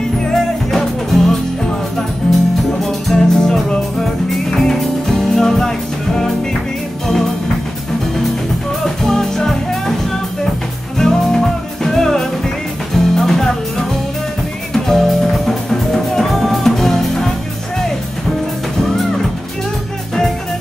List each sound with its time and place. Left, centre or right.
0.3 s music: centre
8.8 s music: centre
11.0 s music: centre